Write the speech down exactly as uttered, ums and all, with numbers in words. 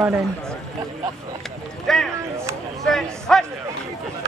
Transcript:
Running. Down. Set. Hut.